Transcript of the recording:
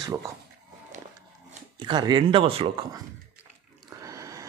శ్లోకం. ఇక రెండవ శ్లోకం.